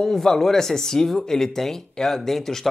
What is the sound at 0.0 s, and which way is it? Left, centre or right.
Speech, centre.